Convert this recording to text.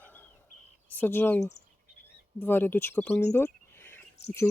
Саджаю два рядочка помідор, які.